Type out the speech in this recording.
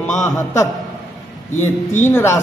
माह तक ये तीन राशि।